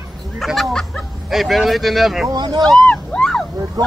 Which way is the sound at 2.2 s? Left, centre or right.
Right.